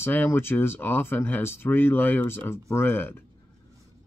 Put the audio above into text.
Sandwiches often has 3 layers of bread.